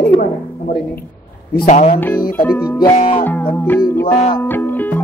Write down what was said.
Ini gimana nomor ini? Misalnya nih tadi 3 ganti 2.